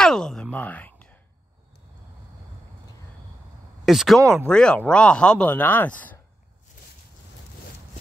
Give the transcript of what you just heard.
Battle of the mind. It's going real, raw, humble, and honest.